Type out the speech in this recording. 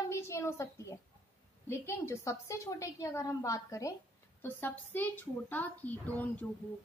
लंबी चेन हो सकती है, लेकिन जो सबसे छोटे की अगर हम बात करें तो सबसे छोटा कीटोन जो होगा।